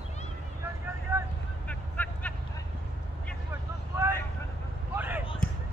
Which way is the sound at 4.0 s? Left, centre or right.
Centre.